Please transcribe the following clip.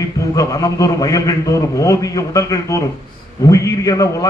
பூக வனந்தோறும் வயல்கள் தோறும் ஓதிய உடல்கள் தோறும் உயிர் என.